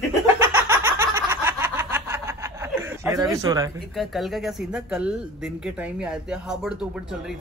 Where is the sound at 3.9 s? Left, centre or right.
Centre.